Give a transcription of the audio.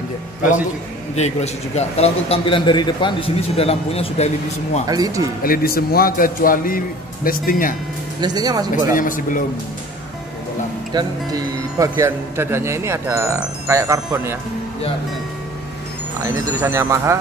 Kalau untuk glossy juga. Kalau untuk tampilan dari depan di sini sudah lampunya sudah LED semua. LED. LED semua kecuali listingnya. Listingnya masih bolong. Listingnya masih belum. Dan di bagian dadanya ini ada kayak karbon ya. Ya, benar. Nah, ini tulisan Yamaha.